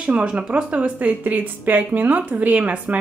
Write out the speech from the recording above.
Можно просто выставить 35 минут. Время с